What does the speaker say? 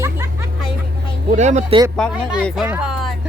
ผู้ใดมาเตะปากนางเอกเขานะ ก่อน